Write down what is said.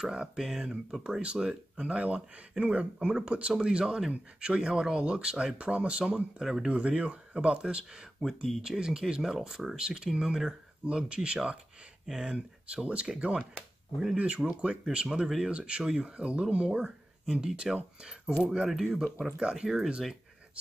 Strap and a bracelet, a nylon. Anyway, I'm going to put some of these on and show you how it all looks. I promised someone that I would do a video about this with the J's and K's metal for 16mm lug G-Shock. And so let's get going. We're going to do this real quick. There's some other videos that show you a little more in detail of what we got to do, but what I've got here is a